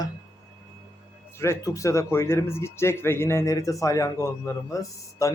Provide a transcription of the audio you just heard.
Red Tuxedo koyularımız gidecek ve yine Nerita salyangozlarımız.